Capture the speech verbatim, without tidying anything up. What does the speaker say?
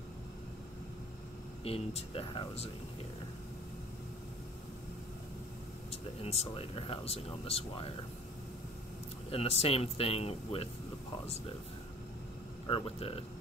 into the housing here, to the insulator housing on this wire. And the same thing with the positive, or with the